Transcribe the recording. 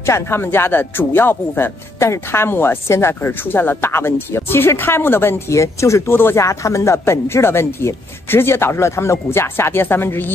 占他们家的主要部分。但是 Temu 啊，现在可是出现了大问题。其实 Temu 的问题就是多多家他们的本质的问题，直接导致了他们的股价下跌1/3。